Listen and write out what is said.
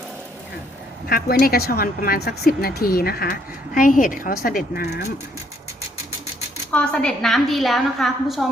พักไว้ในกระชอนประมาณสัก10 นาทีนะคะ ให้เห็ดเขาสะเด็ดน้ำ พอสะเด็ดน้ำดีแล้วนะคะคุณผู้ชม